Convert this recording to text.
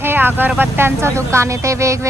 हे अगरबत्त्यांचं दुकान, इथे वेगवेगळे.